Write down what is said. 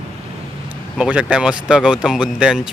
बघू शकताय, मस्त गौतम बुद्ध यांची.